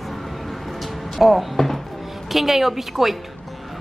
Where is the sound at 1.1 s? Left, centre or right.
Centre.